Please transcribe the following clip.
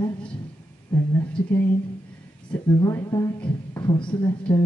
Left, then left again, step the right back, cross the left over.